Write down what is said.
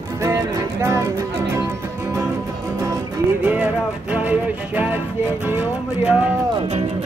Ценный камень, и вера в твое счастье не умрет.